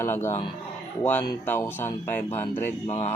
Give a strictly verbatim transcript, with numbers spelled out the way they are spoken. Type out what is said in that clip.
Halagang one thousand five hundred mga.